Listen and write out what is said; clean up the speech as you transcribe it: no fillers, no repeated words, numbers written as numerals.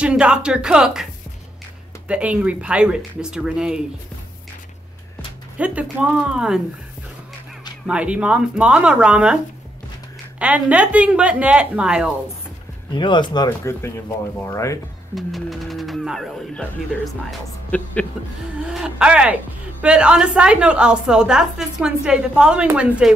Dr. Cook, the angry pirate, Mr. Renee. Hit the Quan, Mighty Mama Rama, and nothing but net, Miles. You know that's not a good thing in volleyball, right? Not really, but neither is Miles. All right, but on a side note also, that's this Wednesday. The following Wednesday,